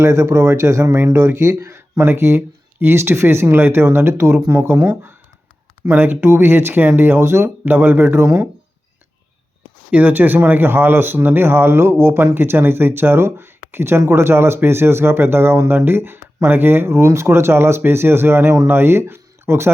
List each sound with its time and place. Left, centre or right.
0.0 s speech: right
9.9 s speech: right